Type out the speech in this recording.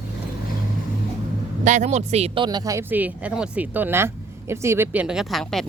ได้ทั้งหมด 4 ต้นนะคะ FC ได้ทั้งหมด 4 ต้นนะ FC ไปเปลี่ยนเป็นกระถาง8